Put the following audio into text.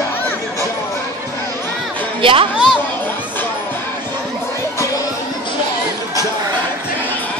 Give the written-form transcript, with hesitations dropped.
Yeah?